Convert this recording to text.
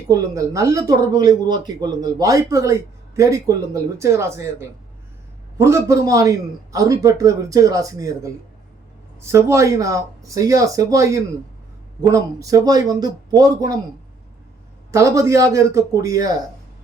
கொள்ளுங்கள். நல்ல தொடர்புகளை உருவாக்கி கொள்ளுங்கள். வாய்ப்புகளை தேடிக்கொள்ளுங்கள். விருச்சிக ராசினியர்கள், முருகப்பெருமானின் அருள் பெற்ற விருச்சிக ராசினியர்கள், செவ்வாயின் குணம், செவ்வாய் வந்து போர் குணம், தளபதியாக இருக்கக்கூடிய.